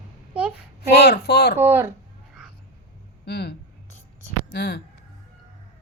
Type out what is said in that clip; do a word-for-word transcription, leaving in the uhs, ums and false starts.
Four four. Four.